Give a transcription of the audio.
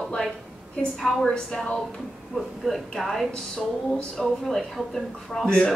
Like, his power is to help, like, guide souls over, like, help them cross